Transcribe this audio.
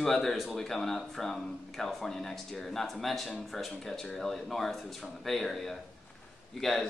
Two others will be coming up from California next year, not to mention freshman catcher Elliot North, who's from the Bay Area. You guys